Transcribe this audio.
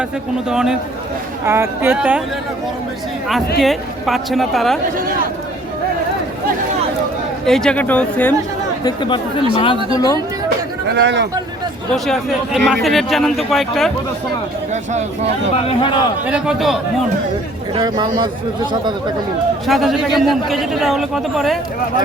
আছে কোনো ধরনের ক্রেতা আজকে পাচ্ছে না তারা। এই জায়গাটাও সেম দেখতে পাচ্ছেন, মাছগুলো বসে আছে। এই মাছের রেট জানান তো কয়েকটা। এটা কত মন? এটা মাল মাছ হচ্ছে 7,000 টাকা মন। 7,000 টাকা মন। কেজিতে তাহলে কত পড়ে?